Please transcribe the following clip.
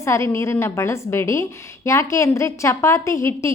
ಸಾರಿ ನೀರನ್ನು ಬಳಸಬೇಡಿ. ಯಾಕೆ ಅಂದರೆ ಚಪಾತಿ ಹಿಟ್ಟು.